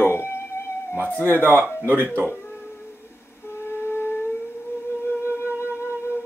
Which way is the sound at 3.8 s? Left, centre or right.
Left.